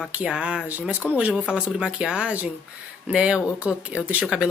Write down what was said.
Maquiagem, mas como hoje eu vou falar sobre maquiagem, né, eu deixei o cabelo